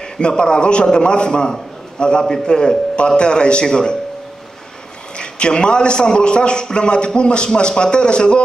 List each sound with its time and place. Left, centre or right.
0.0 s a man's voice: left
5.1 s a man's voice: left